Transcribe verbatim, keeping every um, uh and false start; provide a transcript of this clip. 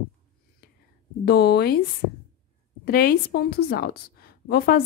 Dois, três pontos altos. Vou fazer.